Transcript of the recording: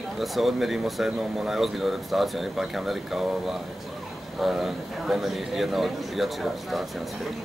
Da se odmerimo sa jednom ozbiljnom reprezentacijom, ipak je Amerika po meni jedna od jačih reprezentacija na svijetu.